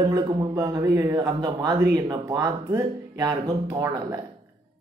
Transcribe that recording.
வருடங்களுக்கு முன்பாகவே அந்த மாதிரி என்னை பார்த்து யாருக்கும் தோணலை.